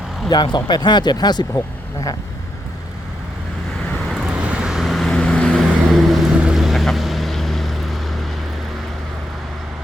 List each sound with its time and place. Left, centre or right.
0.3 s speech: left
1.5 s speech: left
4.4 s vehicle: centre
5.5 s vehicle: centre